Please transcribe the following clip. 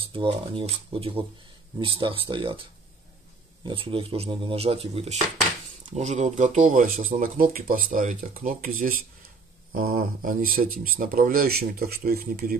Два. Они в этих вот местах стоят. И отсюда их тоже надо нажать и вытащить. Ну, уже это вот готово. Сейчас надо кнопки поставить. А кнопки здесь, ага, они с этими, с направляющими, так что их не перепутать.